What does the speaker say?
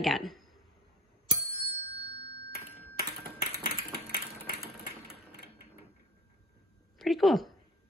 Again. Pretty cool.